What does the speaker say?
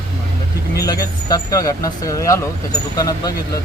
म्हटलं ठीक. मी लगेच तात्काळ घटनास्थळी आलो, त्याच्या दुकानात बघितलं.